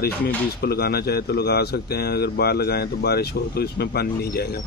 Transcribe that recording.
बारिश में भी इसको लगाना चाहे तो लगा सकते हैं, अगर बाहर लगाएं तो बारिश हो तो इसमें पानी नहीं जाएगा।